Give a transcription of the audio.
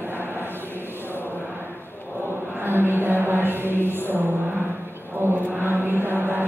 阿弥达巴悉娑哈，唵阿弥达巴。